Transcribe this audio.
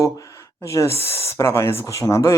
Że sprawa jest zgłoszona do